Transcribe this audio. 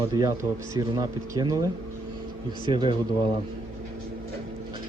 9-го всі руна підкинули і всі вигодувала.